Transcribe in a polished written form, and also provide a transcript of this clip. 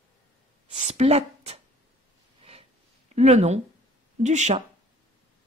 Splat, le nom du chat.